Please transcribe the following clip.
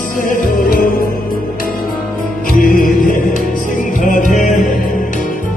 새도록 그대 생각에.